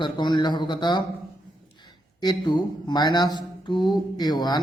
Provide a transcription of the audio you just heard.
Common নিলে হবে কত? A two minus two A one.